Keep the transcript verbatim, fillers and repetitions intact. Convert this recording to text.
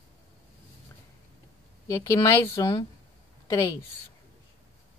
E aqui mais um, três.